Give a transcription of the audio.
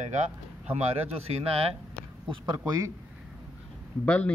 हमारा जो सीना है उस पर कोई बल नहीं।